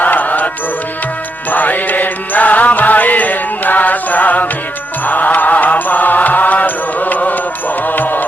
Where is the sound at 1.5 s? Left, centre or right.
Left.